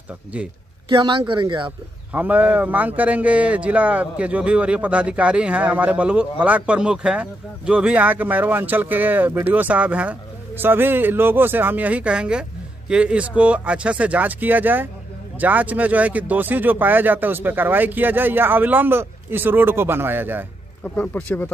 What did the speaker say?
तक। जी, क्या मांग करेंगे आप? हम मांग करेंगे जिला के जो भी वरीय पदाधिकारी हैं, हमारे ब्लॉक प्रमुख हैं, जो भी यहाँ के मैरवा अंचल के बीडीओ साहब हैं, सभी लोगों से हम यही कहेंगे कि इसको अच्छे से जांच किया जाए। जांच में जो है कि दोषी जो पाया जाता है उस पर कार्रवाई किया जाए या अविलंब इस रोड को बनवाया जाए। अपना परिचय बता।